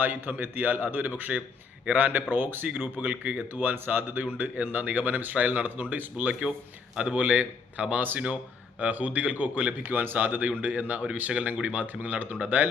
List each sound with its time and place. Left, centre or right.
0.0 s speech: right
3.0 s speech: right
3.5 s speech: right
7.0 s speech: right